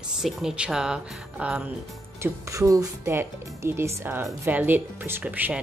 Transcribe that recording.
Signature to prove that it is a valid prescription.